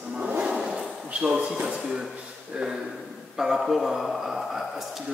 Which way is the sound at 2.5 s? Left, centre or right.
Centre.